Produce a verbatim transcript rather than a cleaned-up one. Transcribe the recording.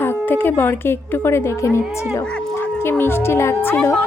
ফাঁক থেকে বরকে একটু করে দেখে নিচ্ছিল, কি মিষ্টি লাগছিল।